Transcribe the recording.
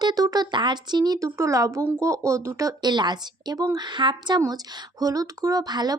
দুটো দারচিনি, দুটো লবঙ্গ ও দুটো এলাচ এবং হাফ চামচ হলুদ গুঁড়ো ভালো।